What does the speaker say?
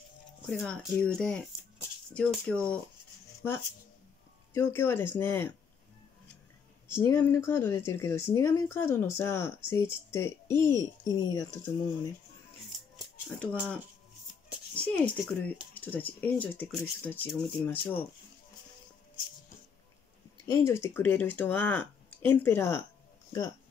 これが理由で、状況はですね、死神のカード出てるけど、死神のカードのさ、正位置っていい意味だったと思うのね。あとは、支援してくる人たち、援助してくる人たちを見てみましょう。援助してくれる人は、エンペラーが。